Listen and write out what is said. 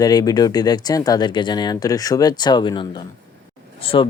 এই ভিডিওটি দেখছেন তাদেরকে জানাই আন্তরিক শুভেচ্ছা অভিনন্দন। সো।